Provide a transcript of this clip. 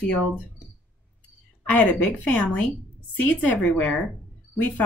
Field. I had a big family, seeds everywhere. We